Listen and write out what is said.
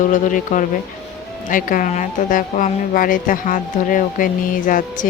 দৌড়াদৌড়ি করবে এই কারণে। তো দেখো আমি বাড়িতে হাত ধরে ওকে নিয়ে যাচ্ছি।